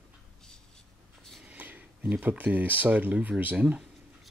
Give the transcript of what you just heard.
And you put the side louvers in.